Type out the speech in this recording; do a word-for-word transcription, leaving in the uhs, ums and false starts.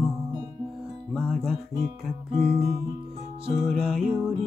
まだ深く空より。